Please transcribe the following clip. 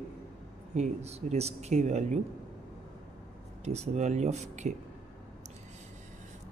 It is k value, it is the value of k.